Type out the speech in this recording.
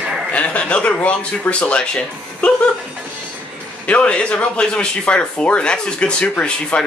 And another wrong super selection. You know what it is? Everyone plays him in Street Fighter 4, and that's his good super in Street Fighter.